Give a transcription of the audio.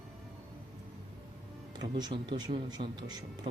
ప్రభు సంతోషం సంతోషం.